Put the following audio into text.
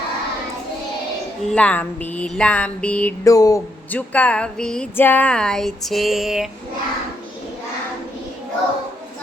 લાંબી લાંબી ડોક ઝુકાવી જાય છે.